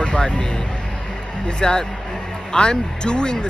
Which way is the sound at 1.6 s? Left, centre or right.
Left.